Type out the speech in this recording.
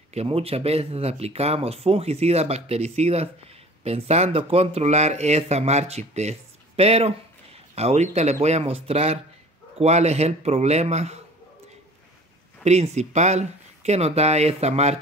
Que muchas veces aplicamos fungicidas, bactericidas, pensando controlar esa marchitez. Pero ahorita les voy a mostrar cuál es el problema principal que nos da esa marchitez.